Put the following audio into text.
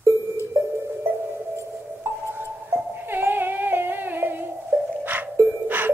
Hey.